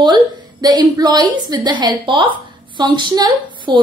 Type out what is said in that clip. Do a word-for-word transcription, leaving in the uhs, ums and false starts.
The employees with the help of functional.